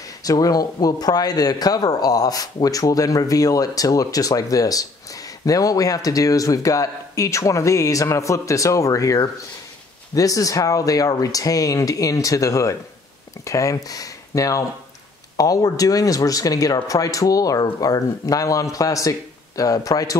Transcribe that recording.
So we'll pry the cover off, which will then reveal it to look just like this. And then what we have to do is we've got each one of these. I'm going to flip this over here. This is how they are retained into the hood. Okay. Now, all we're doing is we're just going to get our pry tool, our nylon plastic pry tool.